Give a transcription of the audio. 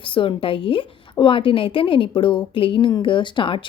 ఉంటాయి. వాటినైతే నేను ఇప్పుడు క్లీనింగ్ స్టార్ట్.